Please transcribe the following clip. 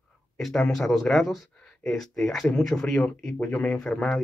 Estamos a 2 grados, hace mucho frío y pues yo me he enfermado.